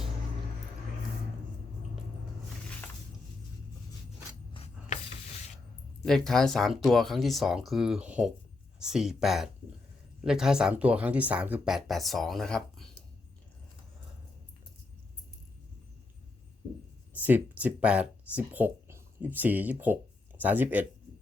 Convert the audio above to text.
เลขท้าย 3 ตัวครั้งที่ 2 คือ 648 เลขท้าย 3 ตัวครั้งที่ 3 คือ 882 นะครับ 10 18 16 24 26 31